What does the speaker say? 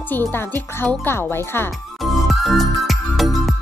จริงตามที่เขากล่าวไว้ค่ะ